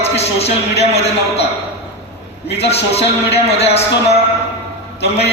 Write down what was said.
की सोशल मीडियामध्ये नव्हता. मी जर सोशल मीडियामध्ये असतो ना, तर मी.